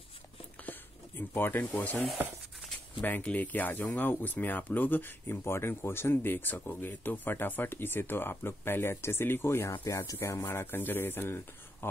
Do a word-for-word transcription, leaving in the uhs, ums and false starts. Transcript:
Important question bank लेके आ जाऊंगा, उसमें आप लोग इम्पोर्टेंट क्वेश्चन देख सकोगे। तो फटाफट इसे तो आप लोग पहले अच्छे से लिखो। यहाँ पे आ चुका है हमारा कंजर्वेशन।